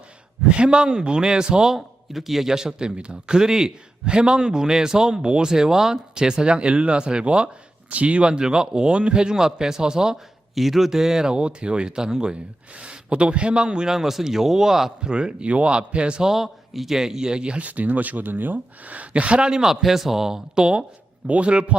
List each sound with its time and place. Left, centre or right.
0.5 s speech: centre
1.7 s speech: centre; by 16.3 s right
16.3 s a man's voice: centre
19.7 s a man's voice: centre; by 21.8 s right